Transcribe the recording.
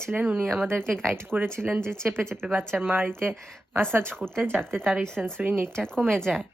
ছিলেন, উনি আমাদেরকে গাইড করেছিলেন যে চেপে চেপে বাচ্চার মাড়িতে মাসাজ করতে, যাতে তার এই সেন্সরি নিডটা কমে যায়।